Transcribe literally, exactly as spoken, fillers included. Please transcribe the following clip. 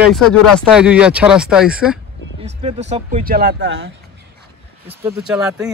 ऐसा जो रास्ता है, जो ये अच्छा रास्ता है, इससे इस पे तो सब कोई चलाता है, इस पे तो चलाते ही।